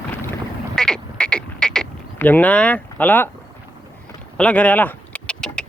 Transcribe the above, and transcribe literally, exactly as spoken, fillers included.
જમના, હાલો હાલો ઘરે હાલો.